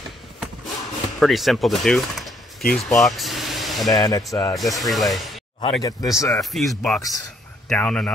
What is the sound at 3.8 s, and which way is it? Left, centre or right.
Speech, centre.